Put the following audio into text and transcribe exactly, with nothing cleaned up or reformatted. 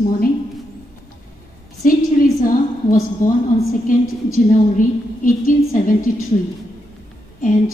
Morning. Saint Teresa was born on second January eighteen seventy-three and